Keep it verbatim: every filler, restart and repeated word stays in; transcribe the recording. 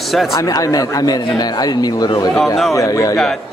Sets. I mean, I meant, I meant in a man. I didn't mean literally. yeah, yeah, Oh no, and we've yeah, got.